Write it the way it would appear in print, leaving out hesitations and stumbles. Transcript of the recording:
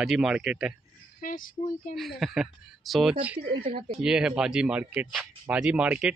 भाजी मार्केट है। हाँ, स्कूल के अंदर। सोच, ये है भाजी मार्केट। भाजी मार्केट।